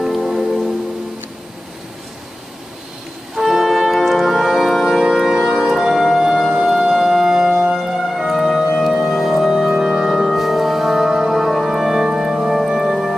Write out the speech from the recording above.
(no speech)